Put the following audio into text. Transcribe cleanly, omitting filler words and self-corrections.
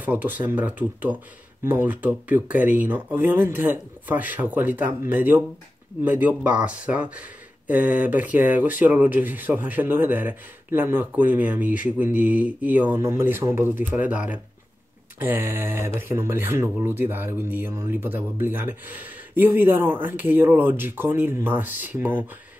Foto sembra tutto molto più carino. Ovviamente fascia qualità medio, medio bassa, perché questi orologi che vi sto facendo vedere l'hanno alcuni miei amici, quindi io non me li sono potuti fare dare, perché non me li hanno voluti dare, quindi io non li potevo obbligare. Io vi darò anche gli orologi con il massimo.